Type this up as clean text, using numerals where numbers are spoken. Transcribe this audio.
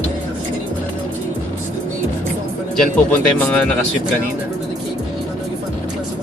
Diyan pupunta yung mga nakasweep kanina.